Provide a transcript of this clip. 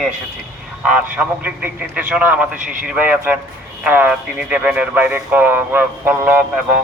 এসেছি। আর সামগ্রিক দিক নির্দেশনা আমাদের শিশির ভাই আছেন, তিনি দেবেন। এর বাইরে পল্লব এবং